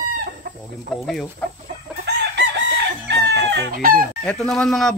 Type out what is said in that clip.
Poging-pogi oh. Napaka-pogi din. Ito naman mga